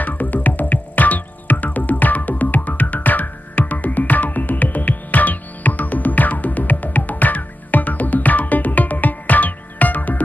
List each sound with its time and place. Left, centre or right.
0.0 s music: left